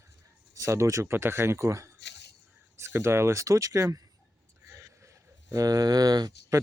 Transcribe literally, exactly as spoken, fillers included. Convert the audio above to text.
Садочок потихеньку скидає листочки. Е,